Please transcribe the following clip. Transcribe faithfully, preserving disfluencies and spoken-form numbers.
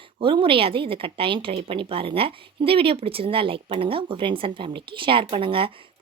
ஒரு முறையாவது இதை கட்டாயம் ட்ரை பண்ணி பாருங்கள். இந்த வீடியோ பிடிச்சிருந்தா லைக் பண்ணுங்கள், உங்கள் ஃப்ரெண்ட்ஸ் அண்ட் ஃபேமிலிக்கு ஷேர் பண்ணுங்கள்.